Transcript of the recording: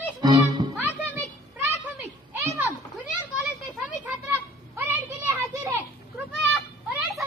माध्यमिक, प्राथमिक एवं जूनियर कॉलेज के सभी छात्र परेड के लिए हाजिर है। कृपया परेड।